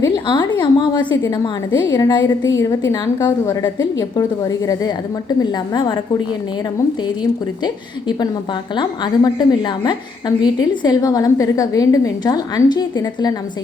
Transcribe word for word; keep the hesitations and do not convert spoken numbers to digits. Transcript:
ஆடி அமாவாசை தினமானது இரண்டாயிரத்தி இருபத்தி நான்காவது வருடத்தில் எப்பொழுது வருகிறது, அது மட்டும் இல்லாமல் வரக்கூடிய நேரமும் தேதியும் குறித்து இப்போ நம்ம பார்க்கலாம். அது மட்டும் இல்லாமல் நம் வீட்டில் செல்வ வளம் பெருக வேண்டும் என்றால் அன்றைய தினத்தில் நாம் செய்ய